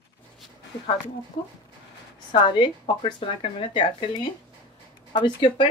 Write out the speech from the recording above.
दिखा दूँ आपको, सारे पॉकेट्स बनाकर मैंने तैयार कर लिए हैं। अब इसके ऊपर।